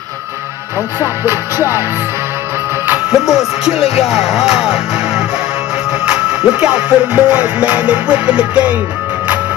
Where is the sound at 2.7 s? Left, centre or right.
Right.